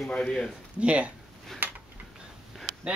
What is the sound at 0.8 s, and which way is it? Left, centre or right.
Speech, right.